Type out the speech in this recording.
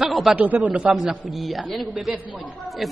Mpaka upate upepo ndo fahamu zinakujia. Yaani kubembea 1000.